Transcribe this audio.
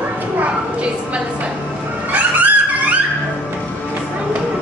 Chase, come on this way.